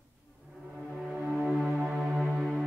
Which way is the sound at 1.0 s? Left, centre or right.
Centre.